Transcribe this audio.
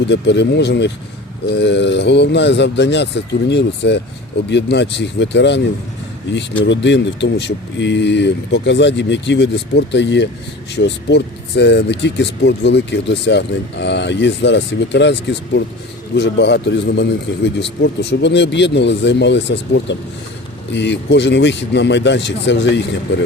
Буде переможених. Головне завдання це турніру — це об'єднати всіх ветеранів, їхні родини, в тому, щоб і показати їм, які види спорту є, що спорт — це не тільки спорт великих досягнень, а є зараз і ветеранський спорт, дуже багато різноманітних видів спорту, щоб вони об'єднувалися, займалися спортом. І кожен вихід на майданчик — це вже їхня перемога.